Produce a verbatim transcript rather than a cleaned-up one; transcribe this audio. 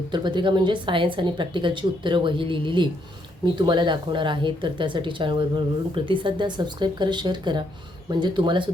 उत्तरपत्रिका म्हणजे सायन्स आणि प्रॅक्टिकलची उत्तरं वही लिहिलेली मी तुम्हाला दाखवणार आहे. तर त्यासाठी चॅनलवर भरभरून प्रतिसाद द्या, सबस्क्राईब करा, शेअर करा, म्हणजे तुम्हाला सुद्धा.